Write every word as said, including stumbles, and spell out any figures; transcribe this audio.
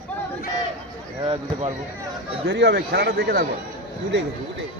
হ্যাঁ, দিতে পারবো, দেরি হবে, খেলাটা দেখে তারপর। উঠে গেছে, উঠে।